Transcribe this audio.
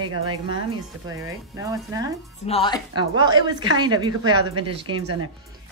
Like Mom used to play, right? No, it's not? It's not. Oh, well, it was kind of. You could play all the vintage games on there.